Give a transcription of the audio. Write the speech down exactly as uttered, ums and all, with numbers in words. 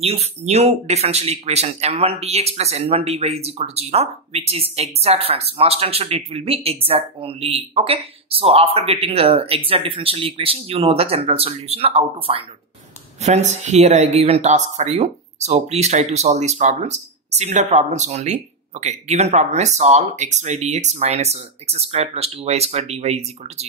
New, new differential equation m one dx plus n one dy is equal to zero, which is exact, friends. Must and should it will be exact only. Okay, so after getting the exact differential equation, you know the general solution, how to find out. Friends, here I give a task for you. So please try to solve these problems, similar problems only. Okay, given problem is solve xy dx minus x square plus two y square dy is equal to zero.